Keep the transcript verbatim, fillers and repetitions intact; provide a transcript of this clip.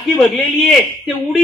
भरलेली आहे. ते उडी.